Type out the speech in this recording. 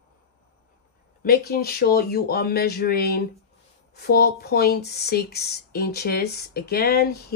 Making sure you are measuring 4.6 inches again.